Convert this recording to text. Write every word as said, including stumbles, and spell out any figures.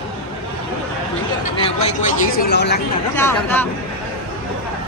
Nè, quay quay diễn sự lo lắng là rất là chân thật.